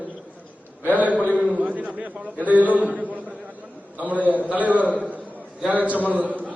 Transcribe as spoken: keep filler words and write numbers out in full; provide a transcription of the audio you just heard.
வேலை பணியின் இடையிலும் நம்முடைய தலைவர் தியாகச்சம்மன்.